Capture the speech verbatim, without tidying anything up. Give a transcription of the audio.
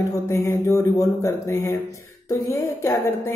होते हैं जो रिवॉल्व करते हैं। तो ये क्या करते हैं?